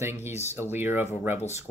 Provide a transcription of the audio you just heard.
He's a leader of a rebel squad.